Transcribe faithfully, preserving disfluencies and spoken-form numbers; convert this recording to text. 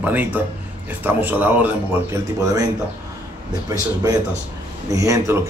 Campanita. Estamos a la orden por cualquier tipo de venta de peces betas. Mi gente, lo